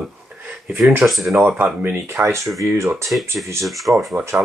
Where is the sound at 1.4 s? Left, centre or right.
Right.